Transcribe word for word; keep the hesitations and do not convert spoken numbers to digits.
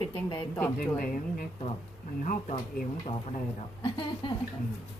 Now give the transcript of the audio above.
เป็นจังใด มันเป็นจัง ตอบโจทย์ ไดมันยังตอบมันเฮาตอบเองมันตอบบ่ได้ดอกอืม